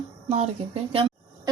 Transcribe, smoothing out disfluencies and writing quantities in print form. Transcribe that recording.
Nar gibi.